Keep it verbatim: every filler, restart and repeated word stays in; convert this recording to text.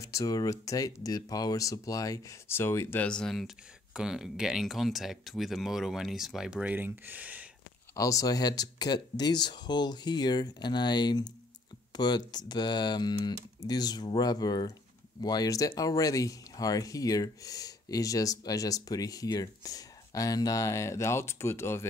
To rotate the power supply so it doesn't get in contact with the motor when it's vibrating. Also, I had to cut this hole here, and I put the um, these rubber wires that already are here. It's just I just put it here, and I, the output of it.